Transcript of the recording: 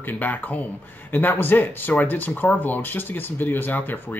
And back home, and that was it. So I did some car vlogs just to get some videos out there for you.